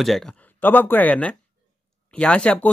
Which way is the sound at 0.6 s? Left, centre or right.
Left.